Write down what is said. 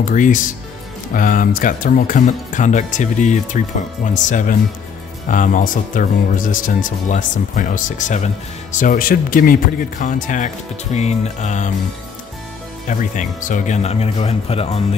Grease. It's got thermal conductivity of 3.17, also thermal resistance of less than 0.067. So it should give me pretty good contact between everything. So again, I'm gonna go ahead and put it on.